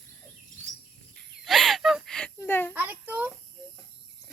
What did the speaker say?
আরেকটু।